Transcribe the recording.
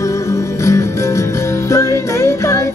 對你太。